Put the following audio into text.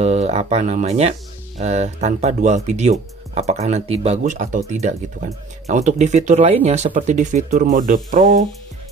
Apa namanya, tanpa dual video, apakah nanti bagus atau tidak gitu kan. Nah, untuk di fitur lainnya seperti di fitur mode pro,